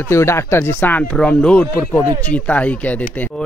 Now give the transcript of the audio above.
Doctor Jisan from Nurpur को भी चीता ही कह देते हैं।